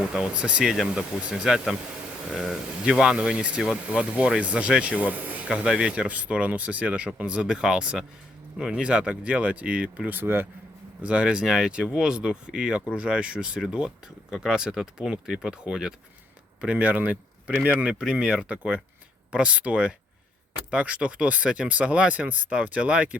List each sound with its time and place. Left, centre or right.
0.3 s speech: right
0.6 s speech: centre; by 5.5 s right
5.5 s speech: centre
10.1 s speech: right
11.0 s speech: right
16.7 s speech: right
18.1 s speech: centre